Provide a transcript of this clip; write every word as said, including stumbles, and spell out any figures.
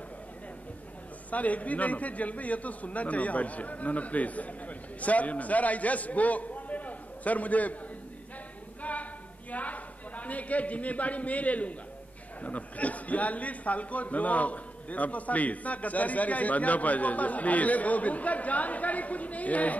Sir एक भी नहीं थे जेल में, ये तो सुनना चाहिए। No, no please. Sir sir I just go sir मुझे उनका इतिहास पढ़ाने के जिम्मेदारी मैं ले लूंगा। No no please. बयालीस साल को जो देश को साथ इतना गद्दारी किया, बंदोपाध्याय जी प्लीज, उनका जानकारी कुछ नहीं है।